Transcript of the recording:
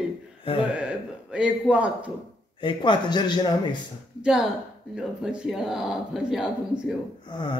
'E 4. 'E 4 già diceva la messa? Già, no, faceva la funzione. Ah.